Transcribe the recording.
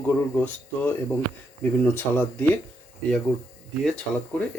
গরুর গোস্ত এবং বিভিন্ন সালাদ দিয়ে, ইয়াগুর্ট দিয়ে সালাদ করে।